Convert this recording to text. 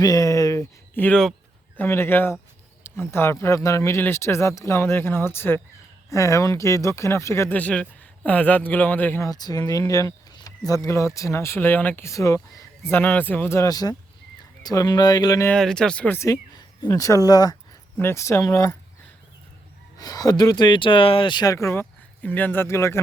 Europe, America, তারপরে আপনার middle ইস্টের জাতগুলো আমাদের এখানে হচ্ছে। হ্যাঁ, এমনকি দক্ষিণ আফ্রিকার দেশের জাতগুলো আমাদের এখানে হচ্ছে, কিন্তু ইন্ডিয়ান জাতগুলো হচ্ছে না। আসলে অনেক কিছু জানার আছে, বোঝার আছে। তো আমরা এগুলো নিয়ে রিসার্চ করছি, ইনশাল্লাহ নেক্সট আমরা দ্রুত এটা শেয়ার করব ইন্ডিয়ান জাতগুলো কেন।